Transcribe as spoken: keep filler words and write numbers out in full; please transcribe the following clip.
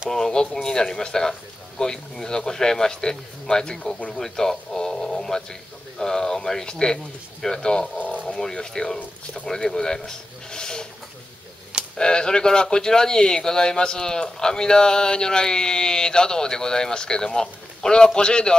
このご組になりましたが、ご組ほどこしらえまして、毎月こうぐるぐるとお祭り、お参りして、いろいろとお守りをしておるところでございます。えー、それからこちらにございます阿弥陀如来座像でございますけれども、これは古生では。